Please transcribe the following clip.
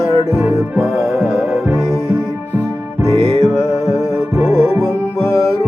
பாவி. தேவ கோபம்.